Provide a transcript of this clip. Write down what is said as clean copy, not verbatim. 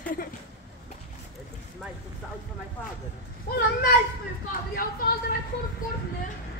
Het is de auto van mijn vader. Wat een meis van je vader. Jouw vader rijdt gewoon een Ford, meneer.